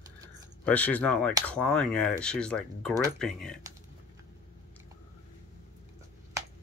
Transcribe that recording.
But she's not like clawing at it, she's like gripping it.